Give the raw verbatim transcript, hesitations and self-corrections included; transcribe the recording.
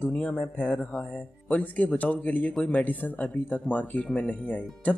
दुनिया में फैल रहा है और इसके बचाव के लिए कोई मेडिसिन अभी तक मार्केट में नहीं आई। जब।